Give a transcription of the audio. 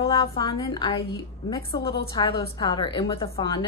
Roll out fondant, I mix a little Tylose powder in with the fondant.